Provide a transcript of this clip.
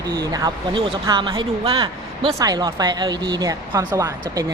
นะครับ วันนี้ผมจะพามาให้ดูว่าเมื่อใส่หลอดไฟ LED เนี่ยความสว่างจะเป็น